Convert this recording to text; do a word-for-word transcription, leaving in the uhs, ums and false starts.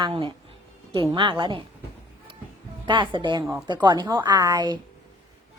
งเนี่ย เก่งมากแล้วเนี่ย กล้าแสดงออก แต่ก่อนนี่เขาอาย